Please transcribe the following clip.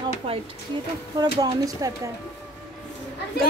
Of white, ये तो थोड़ा ब्राउनिश टाइप का है।